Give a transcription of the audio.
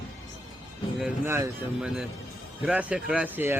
Ви знаєте, в мене Крася, Крася.